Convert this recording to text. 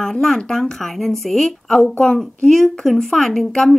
လၢၼ်ႉတၢင်းၶၢႆၼၼ်ႉသေ ဢဝ်ၵွင်ႈယိုဝ်းၶိုၼ်ႈၾႃႉၼိုင်ႈၵမ်း